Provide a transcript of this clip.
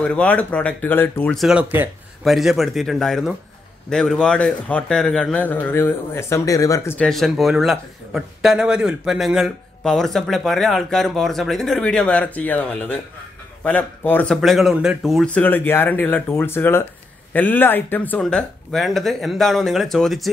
ഒരുപാട് പ്രോഡക്റ്റുകൾ, ടൂൾസുകളൊക്കെ പരിചയപ്പെടുത്തിയിട്ടുണ്ടായിരുന്നു. ഇതേ ഒരുപാട് hot air gun, SMD rework station പോലുള്ള ഒട്ടനവധി ഉൽപ്പന്നങ്ങൾ, പവർ സപ്ലൈ, പല ആൾക്കാരും പവർ സപ്ലൈ, ഇതിന്റെ ഒരു വീഡിയോ വേറെ ചെയ്യാതെ നല്ലത്. പല പവർ സപ്ലൈകളുണ്ട്, ടൂൾസുകൾ, ഗ്യാരണ്ടിയുള്ള ടൂൾസുകൾ, എല്ലാ ഐറ്റംസും ഉണ്ട്. വേണ്ടത് എന്താണോ നിങ്ങൾ ചോദിച്ച്.